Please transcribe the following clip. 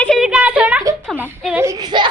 Çizdikten sonra tamam, evet.